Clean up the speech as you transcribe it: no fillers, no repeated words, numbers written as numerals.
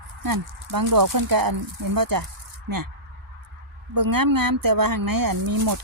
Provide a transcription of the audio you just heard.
นั่น บางดอกเพิ่นก็อันเห็นบ่จ้ะ เนี่ย เบิ่งงามๆ แต่ว่าข้างในอันมีมด